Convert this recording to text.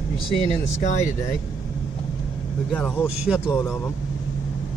You're seeing in the sky today. We've got a whole shitload of them.